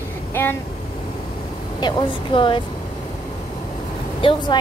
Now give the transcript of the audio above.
And it was good. It was like.